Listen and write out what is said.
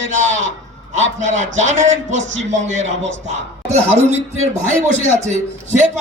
না, আপনারা জানেন পশ্চিমবঙ্গের অবস্থা। হারু মিত্রের ভাই বসে আছে, সে।